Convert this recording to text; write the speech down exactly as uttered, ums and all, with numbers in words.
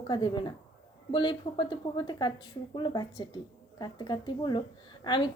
বকা দেবে না বলেই ফোপাতে ফোপাতে কাঁদতে শুরু করলো বাচ্চাটি। কাঁদতে কাঁদতে বলল, আমি।